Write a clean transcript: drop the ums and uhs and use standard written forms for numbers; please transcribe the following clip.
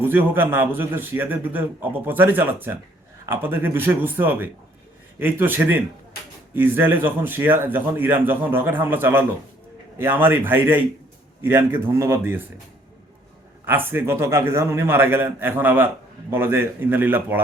বুঝে হোক আর না বুঝে হোক শিয়াদের বিরুদ্ধে অপপ্রচারই চালাচ্ছেন। আপনাদেরকে বিষয় বুঝতে হবে। এই তো সেদিন ইসরায়েলে যখন ইরান যখন রকেট হামলা চালালো, এই আমার এই ভাইরাই ইরানকে ধন্যবাদ দিয়েছে। আজকে গতকালকে যখন উনি মারা গেলেন, এখন আবার বলা যে ইন্নালিল্লাহ পড়া।